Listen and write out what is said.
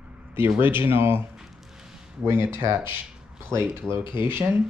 The original wing attach plate location.